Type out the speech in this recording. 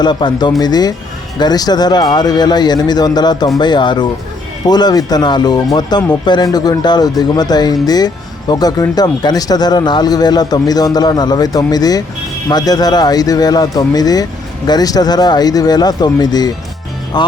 19, గరిష్ట ధర 6,896. పూల విత్తనాలు మొత్తం 32 క్వింటాలు దిగుమతి అయింది. ఒక క్వింటం కనిష్ట ధర 4,949, మధ్య ధర 5,009, గరిష్ట ధర 5,009.